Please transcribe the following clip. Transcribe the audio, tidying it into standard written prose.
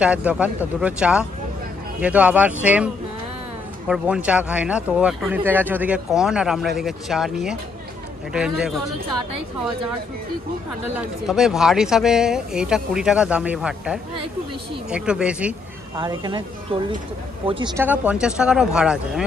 চায়ের দোকান, তো দুটো চা, যেহেতু আবার সেম, ওর বোন চা খায় না, তো ও একটু নিতে গেছে ওদিকে কর্ন, আর আমরা এদিকে চা নিয়ে এটা এনজয় করছি। চাটাই খাওয়া যায়, আর সত্যি খুব ঠান্ডা লাগছে। তবে ভাড় হিসাবে এইটা 20 টাকা দাম এই ভাতটার, হ্যাঁ, একটু বেশি, একটু বেশি। আর এখানে 40, 25 টাকা 50 টাকারও ভাড়া আছে। আমি